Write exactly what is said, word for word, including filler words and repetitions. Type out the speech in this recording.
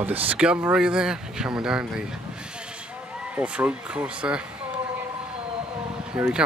Discovery there, coming down the off-road course there. Here he comes.